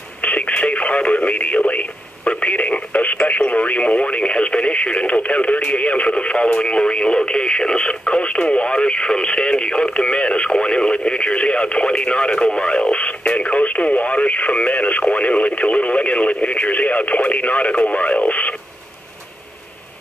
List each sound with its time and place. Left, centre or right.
0.2 s radio: left
1.7 s speech: left